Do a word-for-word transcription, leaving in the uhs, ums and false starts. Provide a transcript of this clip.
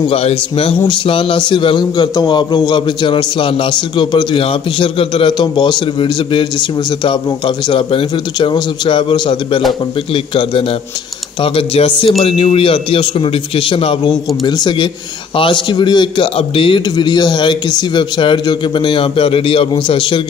Guys, मैं हूं Arsalan Nasir, welcome करता हूं आप लोगों का अपने चैनल अरसलान नासिर के ऊपर। तो यहाँ पे शेयर करता रहता हूं बहुत सारी वीडियोस अपडेट जिससे मिल सकता है आप लोगों को काफ़ी सारा बेनिफिट। तो चैनल को सब्सक्राइब और साथ ही बेल आइकन पे क्लिक कर देना है ताकि जैसे हमारी न्यू वीडियो आती है उसको नोटिफिकेशन आप लोगों को मिल सके। आज की वीडियो एक अपडेट वीडियो है किसी वेबसाइट जो कि मैंने यहाँ पे ऑलरेडी आप लोगों के साथ शेयर।